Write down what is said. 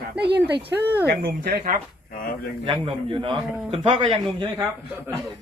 ได้ยินแต่ชื่อ ยังหนุ่มใช่ไหมครับ ครับยัง ยังหนุ่มอยู่เนาะคุณพ่อก็ยังหนุ่มใช่ไหมครับ